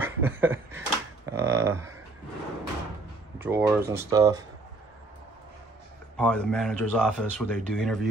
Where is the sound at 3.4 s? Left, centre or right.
Centre.